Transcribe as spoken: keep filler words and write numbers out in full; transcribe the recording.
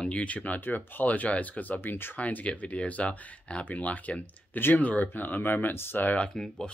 On YouTube, and I do apologize because I've been trying to get videos out and I've been lacking. The gyms are open at the moment, so I can well,